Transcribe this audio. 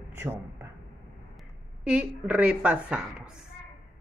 Chompa. Y repasamos.